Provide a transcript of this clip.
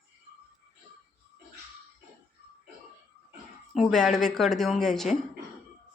उभे आडवे कट देऊन घ्यायचे.